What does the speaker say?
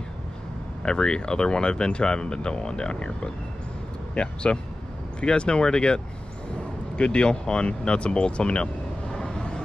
Every other one I've been to. I haven't been to one down here, but yeah, so if you guys know where to get good deal on nuts and bolts, let me know.